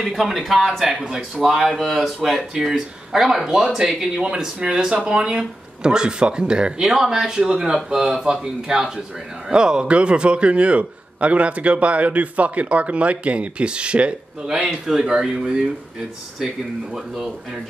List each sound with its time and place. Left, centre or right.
0.0 s speech: centre
0.9 s speech: centre
1.3 s a man's voice: centre
16.9 s speech: centre